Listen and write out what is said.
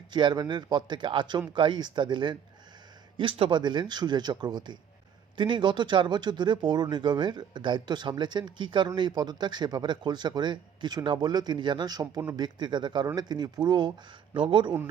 চেয়ারম্যানের পদ থেকে আচমকাই ইস্তফা দিলেন সুজয় চক্রবর্তী। তিনি গত 4 বছর ধরে পৌর নিগমের দায়িত্ব সামলেছেন। কী কারণে এই পদত্যাগ সে ব্যাপারে খোলসা করে কিছু না বললেও তিনি জানান, সম্পূর্ণ ব্যক্তিগত কারণে তিনি পুরো নগর উন্নয়ন।